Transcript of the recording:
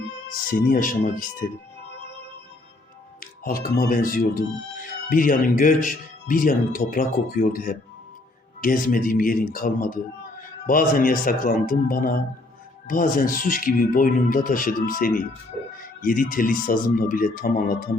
Seni yaşamak istedim. Halkıma benziyordun. Bir yanın göç, bir yanın toprak kokuyordu hep. Gezmediğim yerin kalmadı. Bazen yasaklandım bana, bazen suç gibi boynumda taşıdım seni. Yedi telli sazımla bile tam anlatamadım.